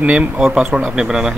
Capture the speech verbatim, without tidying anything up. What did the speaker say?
Name और password आपने बनाना है।